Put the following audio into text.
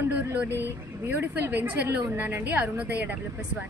కొండూరులోని beautiful వెంచర్లో ఉన్నానండి, Arunodaya developers వారి.